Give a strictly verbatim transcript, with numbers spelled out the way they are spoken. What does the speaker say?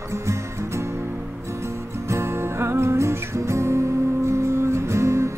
And I'm sure that you